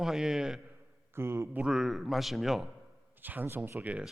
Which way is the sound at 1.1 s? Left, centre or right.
Right.